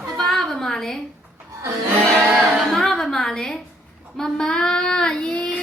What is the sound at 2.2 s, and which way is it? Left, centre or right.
Music, centre.